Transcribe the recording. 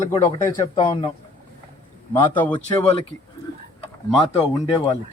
కూడా ఒకటే చెప్తా ఉన్నాం, మాతో వచ్చే వాళ్ళకి, మాతో ఉండే వాళ్ళకి.